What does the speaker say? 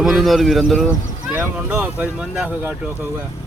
మంది ఉన్నారు మీరందరూ? మేము ఉండం 10 మంది దాకా కాబట్టి ఒక.